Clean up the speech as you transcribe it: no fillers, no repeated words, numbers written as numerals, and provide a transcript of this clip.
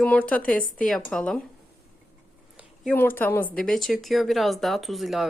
Yumurta testi yapalım. Yumurtamız dibe çöküyor. Biraz daha tuz ilave.